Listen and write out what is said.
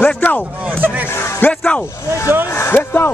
Let's go. Let's go. Let's go.